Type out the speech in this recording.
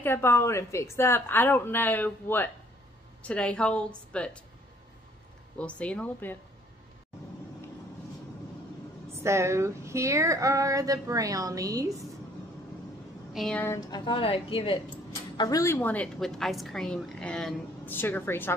Makeup on and fix up. I don't know what today holds, but we'll see in a little bit. So here are the brownies, and I thought I'd give it, I really want it with ice cream and sugar-free chocolate.